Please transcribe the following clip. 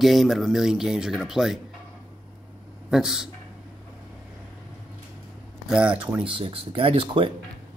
Game out of a million games you're going to play. That's 26. The guy just quit.